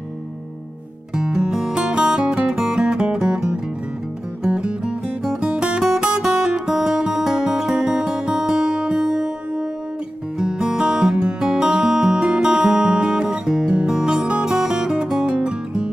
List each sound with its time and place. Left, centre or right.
1.1 s music: centre